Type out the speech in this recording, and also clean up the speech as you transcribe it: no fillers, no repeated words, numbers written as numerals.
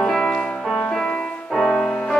(no speech)